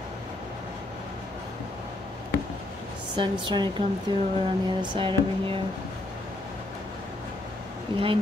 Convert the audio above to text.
Sun's trying to come through over on the other side over here. Behind.